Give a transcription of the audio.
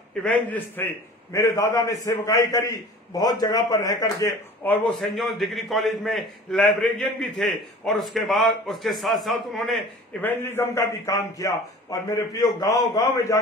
Evangelist थे। मेरे दादा ने सेवकाई करी बहुत जगह पर रह करके, और वो Saint John degree college में लाइब्रेरियन भी थे, और उसके बाद उसके साथ साथ उन्होंने इवेंजलिज्म का भी काम किया। और मेरे प्रियो, गांव गांव में जा।